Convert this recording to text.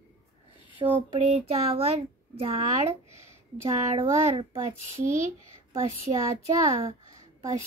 झोपडीच्यावर झाडवर पक्षी पक्ष्याच्या.